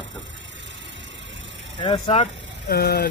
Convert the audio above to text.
Er sagt,